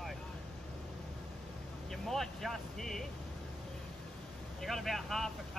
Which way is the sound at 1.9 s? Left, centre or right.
Centre.